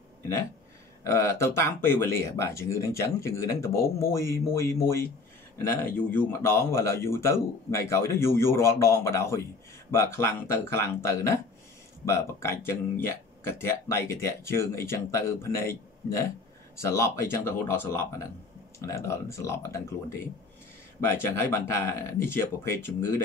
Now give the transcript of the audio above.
ណា ទៅតាមពេលវេលា។ បាទ ជំងឺហ្នឹងចឹង ជំងឺហ្នឹងដំបូងមួយមួយមួយណា យូរយូរម្ដង បាទ យូរទៅថ្ងៃក្រោយទៅយូរយូររាល់ដងបដ ாய் បាទ ខ្លាំងទៅខ្លាំងទៅណា បាទ បកាច់ចឹងញាក់កធាក់ដៃកធាក់ជើងអីចឹងទៅ ភ្នែកណាសន្លប់អីចឹងទៅ រហូតដល់សន្លប់អាហ្នឹងណា ដល់សន្លប់អត់ដឹងខ្លួនទេ។ បាទ អញ្ចឹងហើយបានថានេះជាប្រភេទជំងឺ។